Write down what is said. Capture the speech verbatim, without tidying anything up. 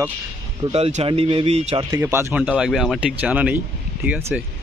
Total journey maybe চার থেকে পাঁচ ঘন্টা লাগবে, আমার ঠিক জানা নেই, ঠিক আছে।